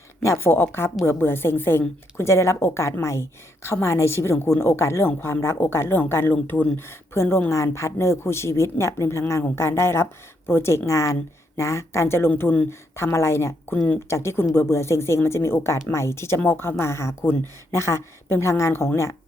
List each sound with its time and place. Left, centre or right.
0.2 s a woman's voice: left
12.4 s speech: left
13.0 s a woman's voice: left
13.7 s speech: centre
14.1 s a woman's voice: left